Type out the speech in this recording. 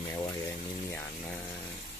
Mewah ya, ini Miana.